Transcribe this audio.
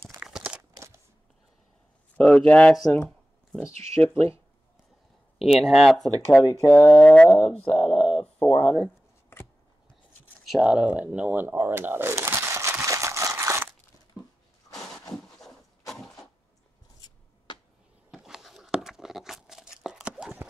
Bo Jackson, Mr. Shipley. Ian Happ for the Cubby Cubs out of 400. Machado and Nolan Arenado.